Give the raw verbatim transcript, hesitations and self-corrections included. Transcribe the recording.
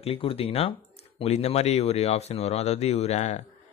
Click கொடுத்தீங்கன்னா உங்களுக்கு இந்த மாதிரி ஒரு ஆப்ஷன் வரும். அதாவது ஒரு.